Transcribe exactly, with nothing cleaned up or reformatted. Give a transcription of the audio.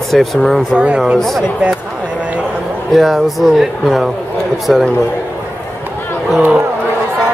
Save some room for Unos. Sorry I came home at a bad time. I, I'm Yeah, it was a little, you know, upsetting, but. I'm really sorry.